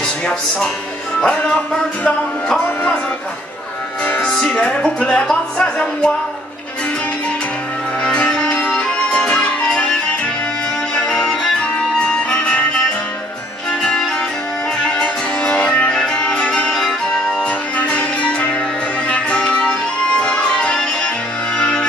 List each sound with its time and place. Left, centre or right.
0.0 s speech: centre
2.0 s music: centre
4.2 s speech: centre
8.0 s music: centre
11.2 s music: centre
13.7 s music: centre